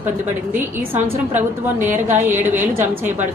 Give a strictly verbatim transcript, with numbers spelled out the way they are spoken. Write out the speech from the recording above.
పొందబడింది. ఈ సంవత్సరం ప్రభుత్వం నేరుగా ఏడు వేలు జమ చేయబడుతుంది.